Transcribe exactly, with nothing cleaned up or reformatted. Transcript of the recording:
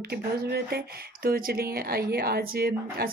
की बहुत ज़रूरत है। तो चलिए आइए आज आज।